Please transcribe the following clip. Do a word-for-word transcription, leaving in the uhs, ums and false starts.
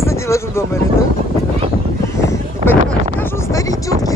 Сиділа ж у номері, да? Ти понимаешь, кажу, старі тітки.